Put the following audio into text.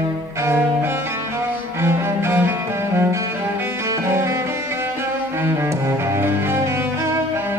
(no speech)